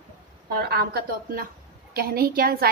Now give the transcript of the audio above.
और आम का तो अपना कहने ही क्या।